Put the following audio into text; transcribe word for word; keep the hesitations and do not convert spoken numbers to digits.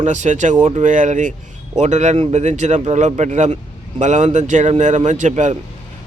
స్వేచ్ఛగా ఓటు వేయాలని, ఓటర్లను బెదిరించడం, ప్రలోభపెట్టడం, బలవంతం చేయడం నేరమని చెప్పారు.